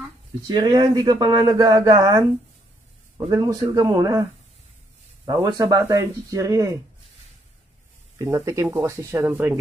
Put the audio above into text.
Chichirya, hindi ka pa nga nag-aagahan. Magalmusal ka muna. Bawal sa bata yung chichirya eh. Pinatikim ko kasi siya ng Pringles.